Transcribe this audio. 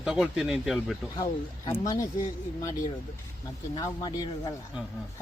ತಗೊಳ್ತೀನಿ ಅಂತ ಹೇಳ್ಬಿಟ್ಟು. ಹೌದು, ಅಮ್ಮನೇ ಇದು ಮಾಡಿರೋದು, ಮತ್ತೆ ನಾವು ಮಾಡಿರೋದಲ್ಲ.